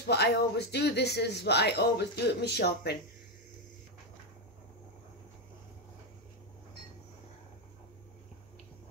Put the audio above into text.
What I always do, this is what I always do at my shopping.